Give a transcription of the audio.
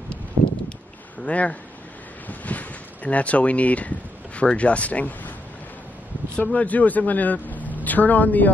From there. And that's all we need for adjusting. So what I'm going to do is I'm going to turn on the